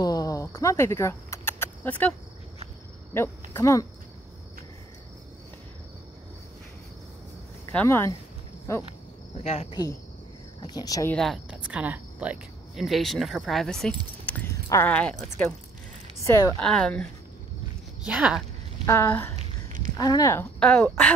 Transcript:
Come on, baby girl. Let's go. Nope. Come on. Come on. Oh, we got to pee. I can't show you that. That's kind of like invasion of her privacy. All right, let's go. So, yeah, I don't know. Oh,